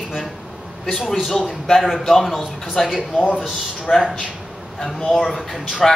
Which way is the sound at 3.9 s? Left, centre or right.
Left.